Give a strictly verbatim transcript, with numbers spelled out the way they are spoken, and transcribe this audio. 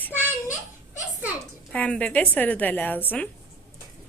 Pembe ve sarı. Pembe ve sarı da lazım.